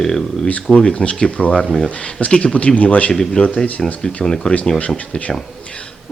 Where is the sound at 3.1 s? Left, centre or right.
Centre.